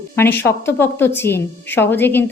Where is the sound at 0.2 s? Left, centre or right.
Centre.